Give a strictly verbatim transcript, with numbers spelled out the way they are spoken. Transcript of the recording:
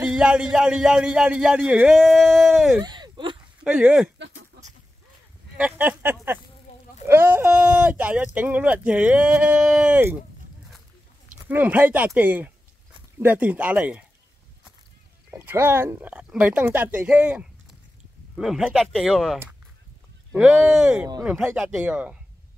Li ya li ya li ya li ya li ya li ơi ơi ơ chả có chính luôn chị nương thấy cha chị để tìm ta này cho mấy tăng cha chị thế nương thấy cha chị rồi ê nương thấy cha chị rồi.